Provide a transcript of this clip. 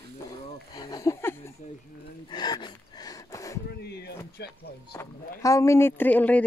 Never asked for any documentation at any time. Are there any checkpoints on the way? How many tree already?